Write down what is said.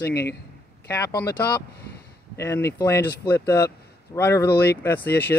A cap on the top, and the flange is flipped up right over the leak. That's the issue.